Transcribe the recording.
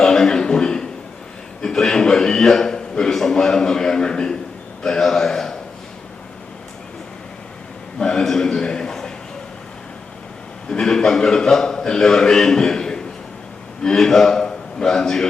ആണെങ്കിൽ കൂടി ഇത്രയും വലിയ ഒരു സമ്മാനം നൽകാൻ വേണ്ടി തയ്യാറായ മാനേജ്മെന്റിനെ ഇതിൽ പങ്കെടുത്ത എല്ലാവരുടെയും പേരിൽ, വിവിധ ബ്രാഞ്ചുകൾ.